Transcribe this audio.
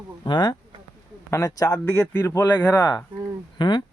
হ্যাঁ, মানে চারদিকে তিরপলে ঘেরা। হুম।